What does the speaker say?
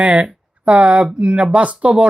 বাস্তব।